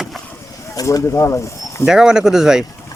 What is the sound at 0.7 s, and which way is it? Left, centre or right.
Speech, left.